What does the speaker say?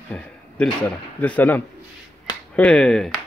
دير السلام، دير السلام. هي.